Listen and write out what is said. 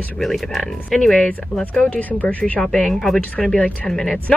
Just really depends. Anyways, let's go do some grocery shopping. Probably just gonna be like 10 minutes.